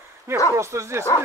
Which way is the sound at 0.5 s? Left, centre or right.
Right.